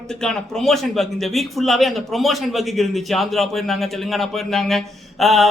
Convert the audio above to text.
Promotion work இந்த week ஃபுல்லாகவே அந்த ப்ரொமோஷன் ஒர்க்கு இருந்துச்சு. ஆந்திரா போயிருந்தாங்க, தெலுங்கானா போயிருந்தாங்க.